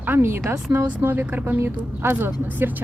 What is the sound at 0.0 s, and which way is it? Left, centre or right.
Speech, right.